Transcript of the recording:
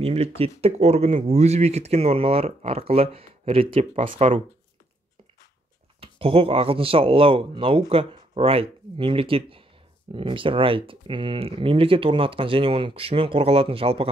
Мемлекеттік органның өзі бекіткен нормалар арқылы реттеп басқару. Құқық, ағылшынша law, наука, right, мемлекет немесе right, мемлекет орнатқан және оның күшімен қорғалатын жалпыға.